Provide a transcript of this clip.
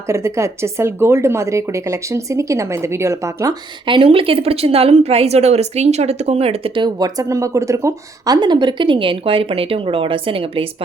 பார்க்குறதுக்கு HSL gold மாதிரி கூடிய கலெக்ஷன்ஸ் இன்றைக்கி நம்ம இந்த வீடியோவில் பார்க்கலாம். அண்ட் உங்களுக்கு எது பிடிச்சிருந்தாலும் ப்ரைஸோட ஒரு ஸ்க்ரீன்ஷாட் எடுத்துக்கோங்க. எடுத்துகிட்டு வாட்ஸ்அப் நம்பர் கொடுத்துருக்கோம். அந்த நம்பருக்கு நீங்கள் என்கொயரி பண்ணிவிட்டு உங்களோட ஆர்டர்ஸை நீங்கள் ப்ளேஸ்.